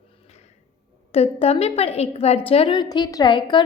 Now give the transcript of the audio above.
તો તમે પણ એકવાર જરૂરથી ટ્રાય કર.